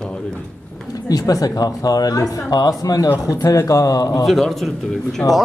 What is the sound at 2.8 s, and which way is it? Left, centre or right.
Speech, left.